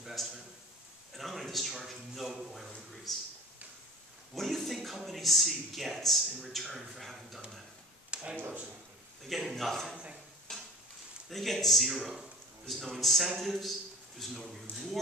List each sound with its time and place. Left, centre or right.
0.0 s a sound: centre
1.1 s a man's voice: centre
4.4 s a man's voice: centre
8.1 s a sound: right
9.2 s a man's voice: centre
10.5 s stir: centre
11.2 s a man's voice: centre